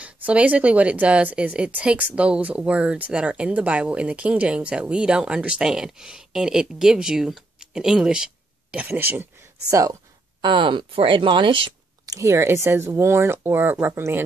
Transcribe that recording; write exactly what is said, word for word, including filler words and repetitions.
So basically what it does is it takes those words that are in the Bible, in the King James, that we don't understand, and it gives you an English definition. So, um, for admonish, here it says warn or reprimand.